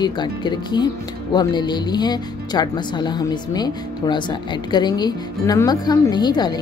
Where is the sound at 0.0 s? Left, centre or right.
Centre.